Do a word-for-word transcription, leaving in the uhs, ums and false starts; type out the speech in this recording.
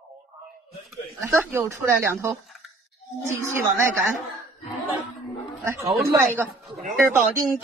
来，走，又出来两头，继续往外赶。来，又出来一个，这是保定。